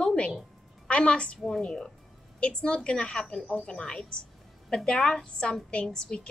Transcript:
Blooming. I must warn you, it's not gonna happen overnight, but there are some things we